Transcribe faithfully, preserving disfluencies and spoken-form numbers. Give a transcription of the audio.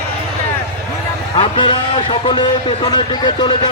আপনারা সকলে পেছনের দিকে চলে যান।